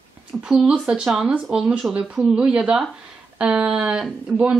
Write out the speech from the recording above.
Pullu saçağınız olmuş oluyor. Pullu ya da.